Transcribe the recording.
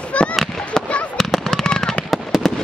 Feu qui lance des couleurs.